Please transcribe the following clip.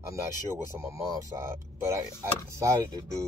I'm not sure what's on my mom's side, but I decided to do